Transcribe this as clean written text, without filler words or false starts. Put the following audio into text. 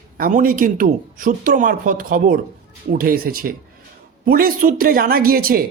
এমনই কিন্তু সূত্র মারফত খবর উঠে এসেছে। পুলিশ সূত্রে জানা গিয়েছে,